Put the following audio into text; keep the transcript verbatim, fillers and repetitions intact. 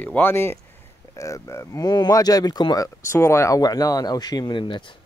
واني مو ما جايب لكم صورة أو إعلان أو شيء من النت.